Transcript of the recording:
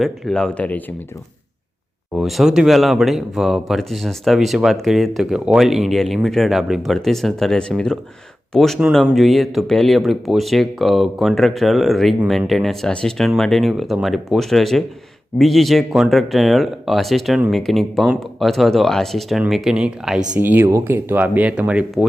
લાવતા રહે છે મિત્રો. તો સૌથી પહેલાં આપણે ભરતી સંસ્થા વિશે વાત કરીએ તો કે oil India limited આપણી ભરતી સંસ્થા રહેશે મિત્રો. પોસ્ટનું નામ જોઈએ તો પહેલી આપણી પોસ્ટ છે contractual rig maintenance assistant માટેની તમારી પોસ્ટ રહેશે. બીજી છે contractual assistant mechanic pump અથવા તો assistant mechanic ICE, okay. તો આ બે તમારી પોસ્ટ.